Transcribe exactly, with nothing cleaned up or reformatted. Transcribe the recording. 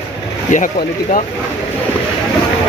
यह क्वालिटी का।